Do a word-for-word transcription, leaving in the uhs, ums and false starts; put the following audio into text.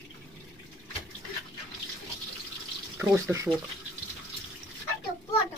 Просто шок.